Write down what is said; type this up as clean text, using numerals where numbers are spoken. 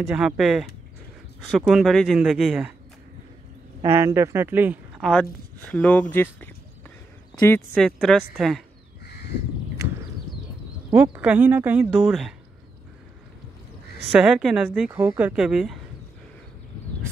जहाँ पे सुकून भरी ज़िंदगी है। एंड डेफिनेटली आज लोग जिस चीज़ से त्रस्त हैं वो कहीं ना कहीं दूर है। शहर के नज़दीक हो कर के भी।